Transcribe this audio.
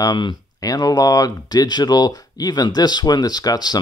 Analog, digital, even this one that's got some